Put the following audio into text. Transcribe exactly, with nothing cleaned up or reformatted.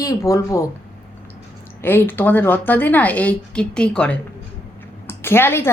কি বলবো, এই তোমাদের রত্নাদি না এই কীর্তিই করে, খেয়ালই।